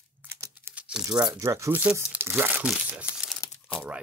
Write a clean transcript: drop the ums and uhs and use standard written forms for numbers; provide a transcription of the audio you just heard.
Drakuseth? Drakuseth. All right.